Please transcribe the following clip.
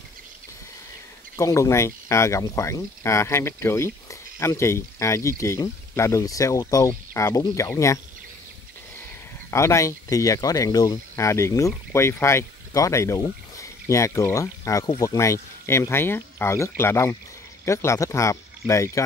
Con đường này rộng khoảng 2,5 m. Anh chị di chuyển là đường xe ô tô 4 chỗ nha. Ở đây thì có đèn đường, điện nước, wifi có đầy đủ. Nhà cửa khu vực này em thấy rất là đông, rất là thích hợp để cho.